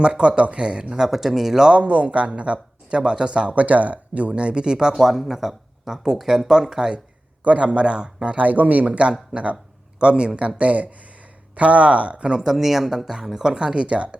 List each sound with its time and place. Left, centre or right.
0.0 s speech: right
0.9 s speech: centre
1.7 s speech: right
4.9 s speech: centre
7.4 s speech: right
8.4 s speech: right